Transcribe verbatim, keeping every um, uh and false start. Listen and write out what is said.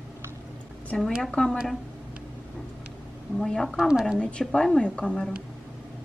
Це моя камера. Моя камера, не чіпай мою камеру.